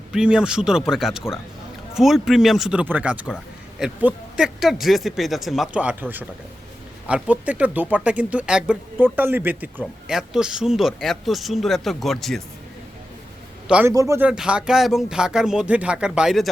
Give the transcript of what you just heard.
Premium সুতোর উপরে কাজ করা, ফুল প্রিমিয়াম সুতোর উপরে কাজ করা। এর প্রত্যেকটা ড্রেসই পেয়ে যাচ্ছেন মাত্র 1800 টাকায়। আর প্রত্যেকটা দোপাট্টা কিন্তু একবার টোটালি ব্যতিক্রম, এত সুন্দর, এত সুন্দর, এত গর্জিয়াস। তো আমি বলবো যারা ঢাকা এবং ঢাকার মধ্যে, ঢাকার বাইরে।